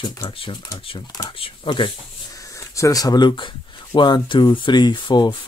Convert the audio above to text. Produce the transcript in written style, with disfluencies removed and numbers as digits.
Action, action, action. Okay, so let's have a look. 1, 2, 3, 4,